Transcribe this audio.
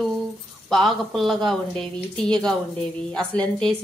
బాగా పుల్లగా ఉండేవి, తీయగా ఉండేవి, అసలు ఎంత.